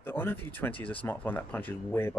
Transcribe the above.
The Honor View 20 is a smartphone that punches way above